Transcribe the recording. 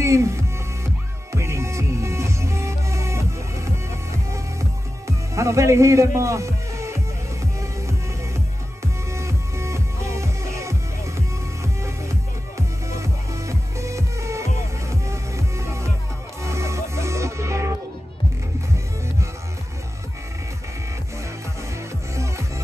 Team. Winning team. Hän on Veli Hiidenmaa.